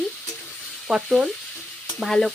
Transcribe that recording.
পটল ভালো।